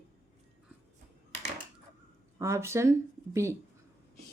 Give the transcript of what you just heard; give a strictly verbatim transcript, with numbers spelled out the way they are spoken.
Option B.